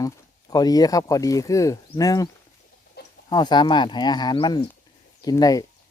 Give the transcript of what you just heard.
ข้อดีนะครับข้อดีคือหนึ่ง เราสามารถให้อาหารมัน กินได้